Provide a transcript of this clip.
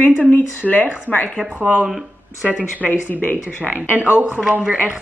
Ik vind hem niet slecht, maar ik heb gewoon setting sprays die beter zijn. En ook gewoon weer echt